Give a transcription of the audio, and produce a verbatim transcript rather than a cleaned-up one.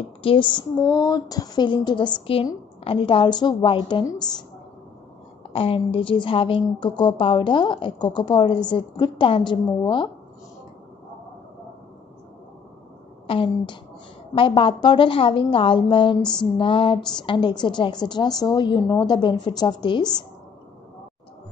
It gives smooth feeling to the skin and it also whitens. And it is having cocoa powder. A cocoa powder is a good tan remover. And my bath powder having almonds, nuts and et cetera et cetera. So you know the benefits of this.